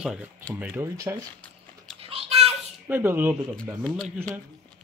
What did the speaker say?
Like a tomato taste. Maybe a little bit of lemon, like you said.